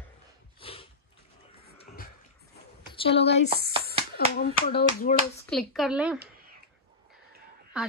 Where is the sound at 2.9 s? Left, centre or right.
Centre.